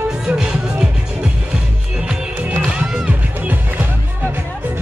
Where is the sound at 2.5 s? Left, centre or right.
Right.